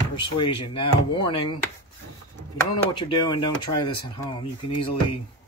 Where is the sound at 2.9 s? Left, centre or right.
Centre.